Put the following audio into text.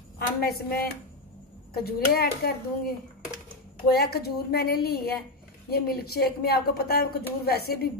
अब मैं इसमें खजूरें ऐड कर दूंगी। खोया खजूर मैंने ली है। ये मिल्क शेक में आपको पता है खजूर वैसे भी।